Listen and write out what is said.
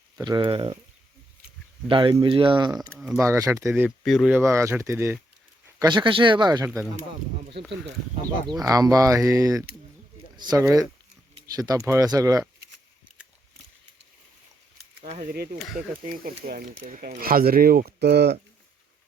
तर डाळिंबीच्या बागा छाटते ते, पेरूच्या बागा छाटते ते, कशा कशा बागा छाटतात? आंबा हे सगळे, सीताफळ सगळं. हजरीत उक्त कसंही करतोय आम्ही, त्याचं काय नाही. हाजरी उक्त.